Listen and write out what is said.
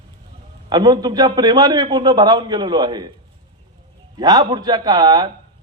आणि म्हणून तुमच्या प्रेमाने मी पूर्ण भरावून गेलेलो आहे. ह्या पुढच्या काळात.